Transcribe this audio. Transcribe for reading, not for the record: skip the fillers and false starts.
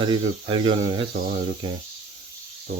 자리를 발견을 해서 이렇게 또.